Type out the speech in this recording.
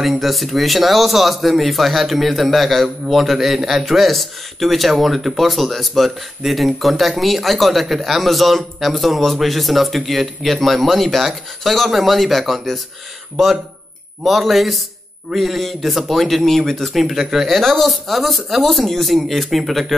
The situation. I also asked them if I had to mail them back. I wanted an address to which I wanted to parcel this, but they didn't contact me. I contacted Amazon. Amazon was gracious enough to get my money back, so I got my money back on this. But Modlace really disappointed me with the screen protector, and I wasn't using a screen protector.